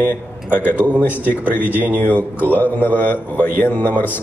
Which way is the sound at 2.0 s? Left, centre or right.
Left.